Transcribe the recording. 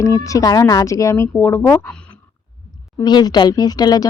নিচ্ছি, কারণ আজকে আমি করব ভেজ ডাল। ভেজ ডালের জন্য।